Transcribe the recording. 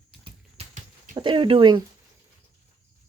What are you doing?